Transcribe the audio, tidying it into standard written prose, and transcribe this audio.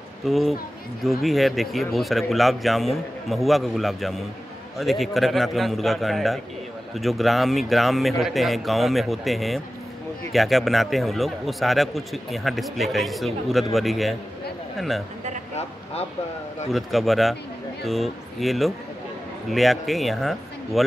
तो जो भी है देखिए बहुत सारे गुलाब जामुन, महुआ का गुलाब जामुन, और देखिए कड़कनाथ का मुर्गा का अंडा। तो जो ग्राम में होते हैं, गांव में होते हैं, क्या क्या बनाते हैं वो लोग, वो सारा कुछ यहाँ डिस्प्ले करें। जैसे उड़द बड़ी है ना, उड़द का बड़ा, तो ये लोग ले आके यहाँ वर्ल्ड।